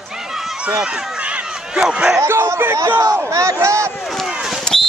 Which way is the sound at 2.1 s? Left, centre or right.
Right.